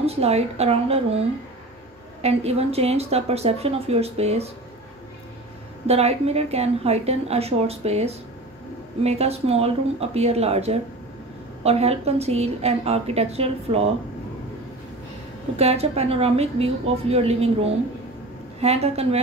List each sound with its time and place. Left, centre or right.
0.0 s a woman's voice: right
2.2 s a woman's voice: right
5.9 s a woman's voice: right
15.5 s a woman's voice: right